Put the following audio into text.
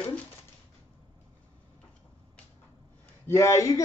Yeah, you